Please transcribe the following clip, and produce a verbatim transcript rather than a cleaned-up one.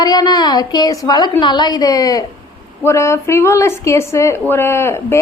மாதிரியான கேஸ் வழக்குனால இது ஒரு ஃப்ரிவோலஸ் கேஸு, ஒரு.